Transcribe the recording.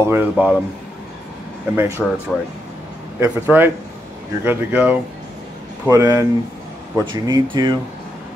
All the way to the bottom and make sure it's right. If it's right, you're good to go. Put in what you need to.